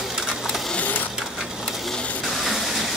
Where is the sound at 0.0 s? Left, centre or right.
Centre.